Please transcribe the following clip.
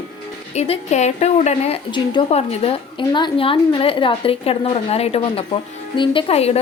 ഇത് കേട്ട ഉടനെ ജിൻഡോ പറഞ്ഞത്, എന്നാൽ ഞാൻ ഇന്നലെ രാത്രി കിടന്നുറങ്ങാനായിട്ട് വന്നപ്പോൾ നിന്റെ കൈയുടെ